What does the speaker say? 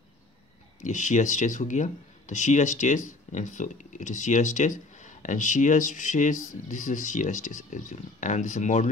ये shear stress हो गया। तो shear stress, and so it is shear stress, and shear stress, this is shear stress assume, and this is modulus.